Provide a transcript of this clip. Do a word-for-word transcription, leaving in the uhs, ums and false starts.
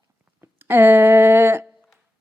Yy,